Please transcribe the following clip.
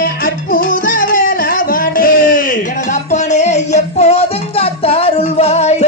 அற்புத வேலவனே, எனது அப்பனே எப்போதும் காத்தாருள்வாய்.